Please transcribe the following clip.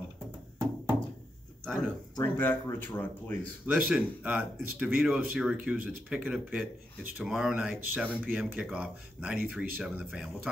I know. Bring back Rich Rod, please. Listen, it's DeVito of Syracuse. It's Pickett of Pitt. It's tomorrow night, 7 p.m. kickoff, 93.7 The Fan. We'll talk.